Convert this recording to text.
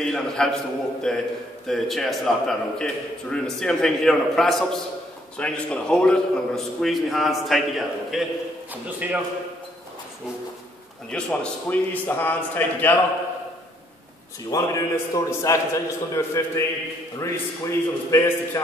And it helps to work the chest a lot better, okay? So we're doing the same thing here on the press-ups. So I'm just going to hold it and I'm going to squeeze my hands tight together, okay? So I'm just here. And you just want to squeeze the hands tight together. So you want to be doing this 30 seconds. I'm just going to do it 15 and really squeeze them as best you can.